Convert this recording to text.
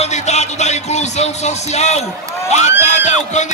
Candidato da inclusão social. Haddad é o candidato.